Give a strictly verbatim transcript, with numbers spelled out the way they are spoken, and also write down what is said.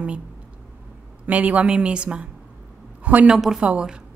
Mí. Me digo a mí misma, hoy no, por favor.